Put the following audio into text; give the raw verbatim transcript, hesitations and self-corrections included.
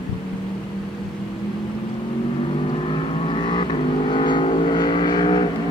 (no speech)